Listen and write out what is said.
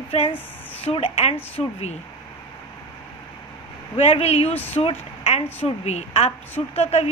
Difference should and should be. Where will use should and should be? आप should का कब